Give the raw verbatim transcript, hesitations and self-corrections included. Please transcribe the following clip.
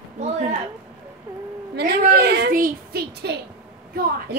Blow it up. My name Heroes is defeated. God.